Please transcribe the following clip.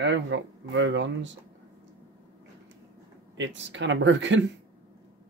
We've got Vogons. It's kind of broken.